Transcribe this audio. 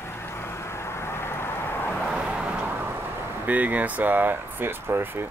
Big inside, fits perfect.